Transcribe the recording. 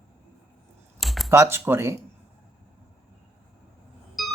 কাজ করে।